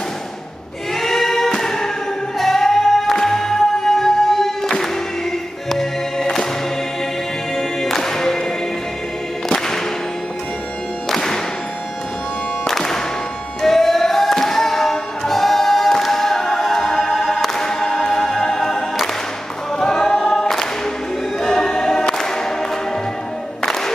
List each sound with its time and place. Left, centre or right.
0.9 s a sound: centre
1.5 s music: centre
7.5 s music: centre
11.1 s music: centre
12.6 s music: centre
19.8 s choir: centre
23.6 s music: centre